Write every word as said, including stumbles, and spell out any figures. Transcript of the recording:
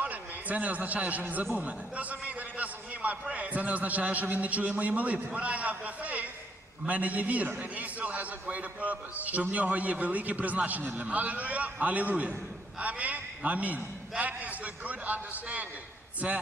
Це не означає, що він забув мене. Doesn't mean that he doesn't hear my prayer. Це не означає, що він не чує мої молитви. But I have the faith В мене є віра, that he still has a greater purpose. Що в нього є велике призначення для мене. Hallelujah. Алілуя. Amen. Амінь. That is the good understanding. Це.